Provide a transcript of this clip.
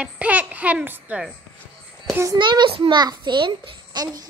Pet hamster. His name is Muffin, and